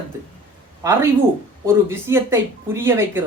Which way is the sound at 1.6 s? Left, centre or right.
Centre.